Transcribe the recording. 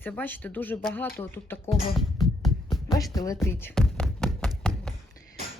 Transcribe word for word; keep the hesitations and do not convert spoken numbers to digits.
Це, бачите, дуже багато тут такого, бачите, летить.